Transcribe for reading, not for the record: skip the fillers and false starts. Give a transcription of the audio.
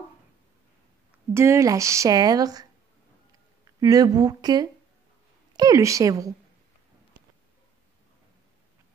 De la chèvre, le bouc et le chevreau.